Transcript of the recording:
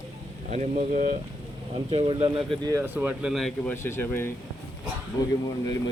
आणि मग आमच्या वडिलांना कधी असं वाटलं नाही की बा शेषाबाई भोगी मंडळीमध्ये.